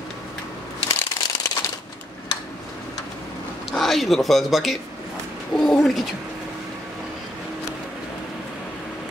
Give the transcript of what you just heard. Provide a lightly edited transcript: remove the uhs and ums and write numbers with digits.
Hi, you little fuzz bucket. Oh, I'm gonna get you.